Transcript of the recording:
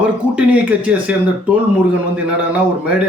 அவர் கூட்டணி கட்சியை சேர்ந்த டோல் முருகன் வந்து என்னடான்னா ஒரு மேடை.